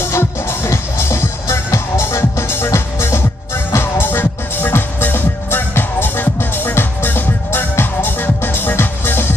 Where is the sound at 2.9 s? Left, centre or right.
Left.